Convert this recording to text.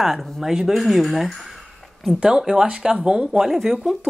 Caro, mais de 2 mil, né? Então, eu acho que a Avon, olha, veio com tudo.